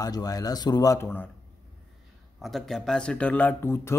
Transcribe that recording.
व्हायला सुरुवात होणार. आता कॅपॅसिटरला 2/3.